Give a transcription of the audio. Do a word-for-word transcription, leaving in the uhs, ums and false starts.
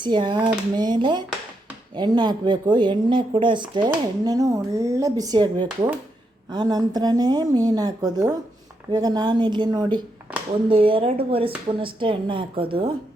ಬಿಸಿ ಆದಮೇಲೆ ಎಣ್ಣೆ ಹಾಕಬೇಕು. ಎಣ್ಣೆ ಕೂಡ ಅಷ್ಟೇ, ಎಣ್ಣೆನೂ ಒಳ್ಳೆ ಬಿಸಿ ಆಗಬೇಕು. ಆ ನಂತರನೇ ಮೀನು ಹಾಕೋದು. ಇವಾಗ ನಾನಿಲ್ಲಿ ನೋಡಿ ಒಂದು ಎರಡೂವರೆ ಸ್ಪೂನಷ್ಟೇ ಎಣ್ಣೆ ಹಾಕೋದು.